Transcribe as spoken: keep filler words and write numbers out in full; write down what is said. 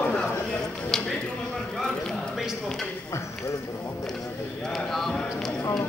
Beest.